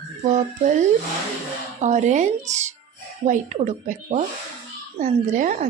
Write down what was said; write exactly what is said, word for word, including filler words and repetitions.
Purple, orange, white ಹುಡುಕಬೇಕು. ಅಂದರೆ.